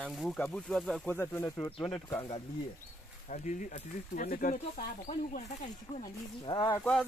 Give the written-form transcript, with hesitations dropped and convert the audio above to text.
Anguka, hebu kwanza tuende tukaangalie. At least tuone Tumetoka hapo. Kwani huko nataka nichukue mandizi? Ah, kwanza.